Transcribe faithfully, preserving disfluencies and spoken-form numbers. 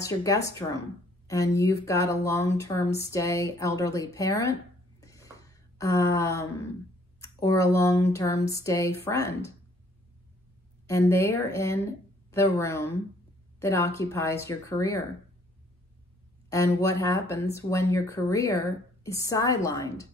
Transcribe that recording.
Your guest room, and you've got a long-term stay elderly parent, um, or a long-term stay friend, and they are in the room that occupies your career. And what happens when your career is sidelined?